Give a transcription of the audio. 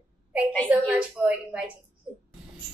Thank you so much for inviting.